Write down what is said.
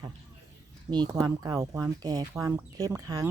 มีความเก่าความแก่ความเข้มขลัง